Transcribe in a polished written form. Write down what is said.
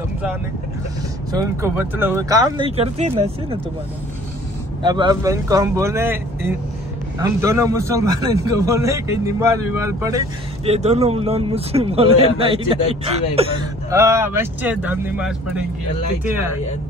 रमजान है, सो उनको मतलब काम नहीं करते ना ऐसे ना तुम्हारा। अब इनको हम बोल रहे हैं, हम दोनों मुसलमान, इनको बोल रहे हैं कि नमाज विमाज पढ़े, ये दोनों नॉन मुस्लिम बोले नहीं नहीं। हाँ मस्जिद हम नमाज पढ़ेंगे। कितने?